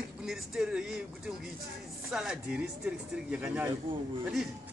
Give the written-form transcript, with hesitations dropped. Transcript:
Kune sterek kuti unge ichisalad here, sterek sterek yakanyanya. Handiti?